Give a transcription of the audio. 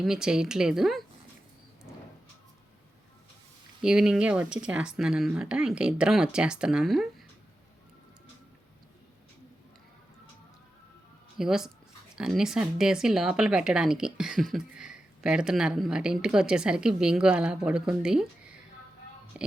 ఏమీ చేయట్లేదు, ఈవినింగే వచ్చి చేస్తున్నాను అనమాట. ఇంకా ఇద్దరం వచ్చేస్తున్నాము. ఇగో అన్నీ సర్దేసి లోపల పెట్టడానికి పెడుతున్నారనమాట. ఇంటికి వచ్చేసరికి బింగు అలా పడుకుంది.